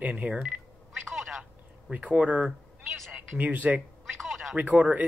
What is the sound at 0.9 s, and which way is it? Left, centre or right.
Telephone, centre.